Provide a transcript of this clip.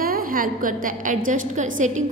है, हेल्प करता है एडजस्ट कर सेटिंग।